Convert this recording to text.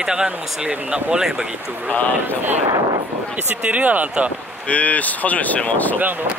Kita kan Muslim, nggak boleh begitu. ああ、nggak boleh. 知ってるよ、あなた。初めて知りました。